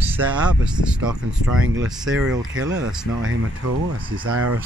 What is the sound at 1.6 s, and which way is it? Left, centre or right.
Speech, right.